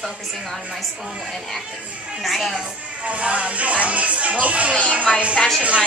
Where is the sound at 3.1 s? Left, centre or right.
Right.